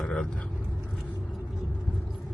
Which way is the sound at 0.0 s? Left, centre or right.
Centre.